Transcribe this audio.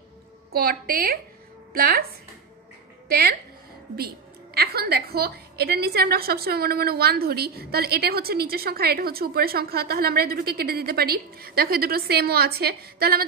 Cot A plus tan B। এখন দেখো, এটার নিচে আমরা সবসময় মনে মনে ওয়ান ধরি, তাহলে এটা হচ্ছে নিচের সংখ্যা, এটা হচ্ছে উপরের সংখ্যা। তাহলে আমরা এই দুটোকে কেটে দিতে পারি। দেখো, এই দুটো সেমও আছে। তাহলে আমাদের